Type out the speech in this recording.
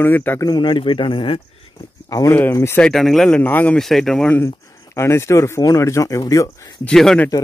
அவனுங்க டக்குன்னு முன்னாடி போயிட்டானுங்க. அவனுங்க மிஸ் ஆகிட்டானுங்களா இல்லை நாங்கள் மிஸ் ஆகிட்டோமான்னு நினச்சிட்டு ஒரு ஃபோன் அடித்தோம். எப்படியோ ஜியோ நெட்வொர்க்.